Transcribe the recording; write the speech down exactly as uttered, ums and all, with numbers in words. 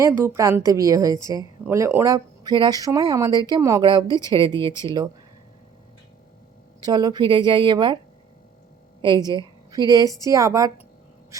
দু প্রান্তে বিয়ে হয়েছে বলে ওরা ফেরার সময় আমাদেরকে মগরা অবধি ছেড়ে দিয়েছিল। চলো ফিরে যাই এবার। এই যে ফিরে এসছি আবার।